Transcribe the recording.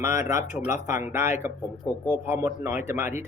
มารถรับชมรับฟังได้กับผมโกโก้พ่อมดน้อยจะมาอธิษ